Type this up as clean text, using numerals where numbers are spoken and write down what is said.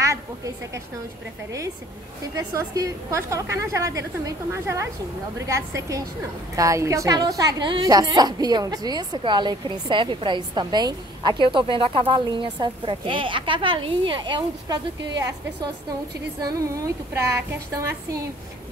Porque isso é questão de preferência. Tem pessoas que pode colocar na geladeira também e tomar geladinho. Não é obrigado a ser quente, não. Tá aí, gente. porque O calor tá grande, Já né? sabiam disso, que o alecrim serve para isso também? Aqui eu tô vendo a cavalinha, serve para quê? É, a cavalinha é um dos produtos que as pessoas estão utilizando muito para questão assim